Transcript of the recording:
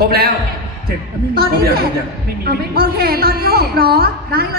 ครบแล้ว เจ็ด ตอนนี้เจ็ด ไม่มี โอเค ตอนนี้หกเนาะได้เลย